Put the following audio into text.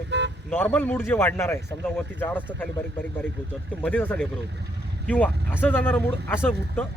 Normal mood जे वाढणार आहे, समजा वरती जाड असतं, खाली बारीक बारीक बारीक होतं, ते मध्येच असं ढेपरं होतं किंवा असं जाणारं मूड असं उठतं.